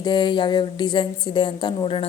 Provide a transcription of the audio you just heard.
ಇದೆ, ಯಾವ್ಯಾವ ಡಿಸೈನ್ಸ್ ಇದೆ ಅಂತ ನೋಡೋಣ.